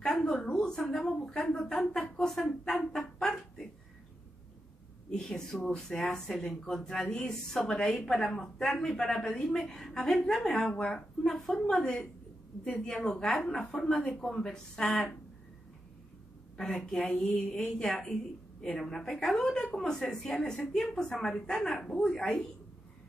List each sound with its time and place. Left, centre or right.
0.1 s speech: centre
5.1 s a woman's voice: centre
16.5 s speech: centre
18.8 s speech: centre